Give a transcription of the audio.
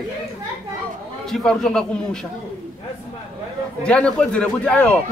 Chief ari kutonga kumusha ndiane kodzero yekuti aiwa.